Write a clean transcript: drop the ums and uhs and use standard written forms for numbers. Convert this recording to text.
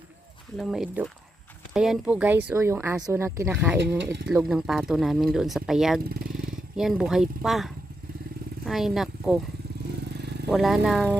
Walang maido. Ayan po guys, oh, yung aso na kinakain yung itlog ng pato namin doon sa payag. Yan, buhay pa. Ay nako. Wala nang